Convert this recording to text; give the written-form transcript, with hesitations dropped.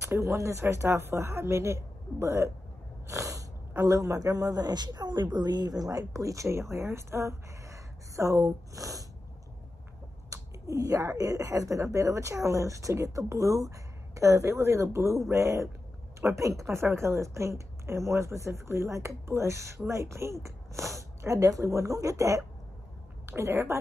I wanted this hairstyle for a hot minute, but I live with my grandmother and she don't really believe in like bleaching your hair and stuff. So yeah, it has been a bit of a challenge to get the blue, because it was either blue, red, or pink. My favorite color is pink, and more specifically like a blush light pink. I definitely wasn't gonna get that. And everybody